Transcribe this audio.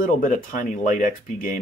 Little bit of tiny light XP gain.